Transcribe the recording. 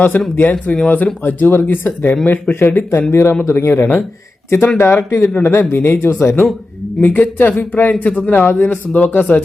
ധ്യാൻ ശ്രീനിവാസനും അജു വർഗീസ്, രമേഷ് പിഷാരടി, തൻവീർ അഹമ്മദ് തുടങ്ങിയവരാണ്. ചിത്രം ഡയറക്ട് ചെയ്തിട്ടുണ്ടെന്ന് വിനയ് ജോസ് ആയിരുന്നു. മികച്ച അഭിപ്രായം ചിത്രത്തിന് ആദ്യ ദിനം സ്വന്തമാക്കാൻ സാധിച്ചു.